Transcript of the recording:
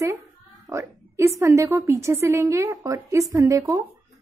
और इस फंदे को पीछे से लेंगे और इस फंदे को